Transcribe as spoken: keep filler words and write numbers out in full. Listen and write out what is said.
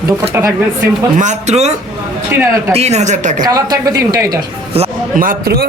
দোপাট্টা থাকবে সিম্পল। মাত্র তিন হাজার টাকা। তিন হাজার টাকা। কালার থাকবে তিনটা এটার। মাত্র।